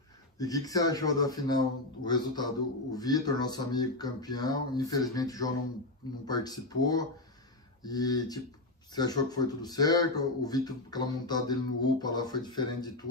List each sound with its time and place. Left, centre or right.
0.4 s a man's voice: centre